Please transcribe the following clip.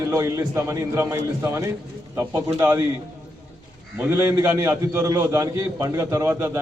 ఇల్లు ఇస్తామని, ఇందిరమ్మ ఇల్లు ఇస్తామని తప్పకుండా అది మొదలైంది. కానీ అతి త్వరలో దానికి పండుగ తర్వాత.